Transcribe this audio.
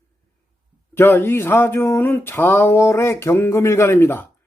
자, 이 사주는 자월의 경금일간입니다.